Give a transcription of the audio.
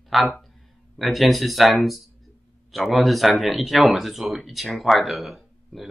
他那天是总共是3天，一天我们是住1000块的那。